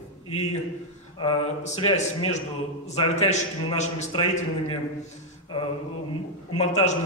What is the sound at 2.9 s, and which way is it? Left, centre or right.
A man's voice, centre.